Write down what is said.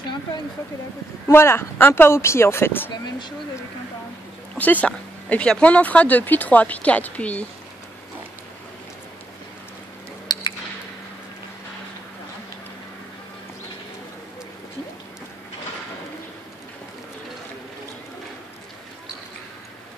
Un pas une fois qu'elle est à côté. Voilà, un pas au pied en fait. La même chose avec un pas en plus. C'est ça. Et puis après on en fera 2, puis 3, puis 4, puis...